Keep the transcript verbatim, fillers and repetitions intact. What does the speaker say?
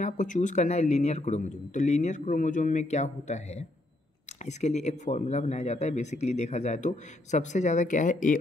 आपको चूज़ करना है लीनियर क्रोमोजोम। तो लीनियर क्रोमोजोम में क्या होता है, इसके लिए एक फॉर्मूला बनाया जाता है। बेसिकली देखा जाए तो सबसे ज़्यादा क्या है, ए।